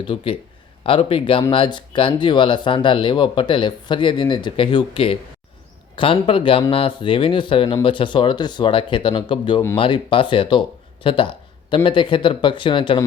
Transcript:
હતું કે આરોપી ગામના જ કાંજીવાલા સાંઢા લેવા પટેલે ફરિયાદીને જ કહ્યું કે ખાનપર ગામના revenue survey number 638વાળા ખેતરનો કબજો મારી પાસે હતો, છતાં તમે તે ખેતર પક્ષીઓના ચણ.